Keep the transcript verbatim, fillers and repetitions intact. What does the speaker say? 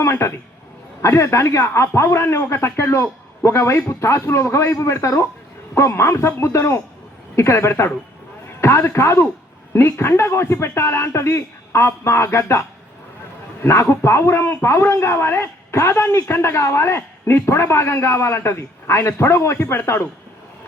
అంటది. అంటే దానికి ఆ పావురాన్ని ఒక తక్కెళ్ళలో ఒకవైపు తాసులో ఒకవైపు పెడతారు, ఒక మాంసపు ముద్దను ఇక్కడ పెడతాడు. కాదు కాదు, నీ కండ కోసి పెట్టాలా అంటది ఆ మా గద్ద. నాకు పావురం పావురం కావాలి, కాదా నీ కండ కావాలి, నీ తొడ భాగం కావాలంటది. ఆయన తొడ కోసి పెడతాడు.